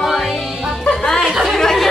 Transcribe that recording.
はい、というわけ。